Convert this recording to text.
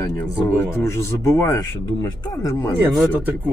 Понял? И ты уже забываешь и думаешь, да, нормально. всё, Не, ну это типа.